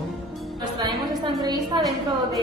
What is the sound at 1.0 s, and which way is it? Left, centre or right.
Speech, centre.